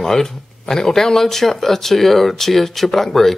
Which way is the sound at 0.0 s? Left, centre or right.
Centre.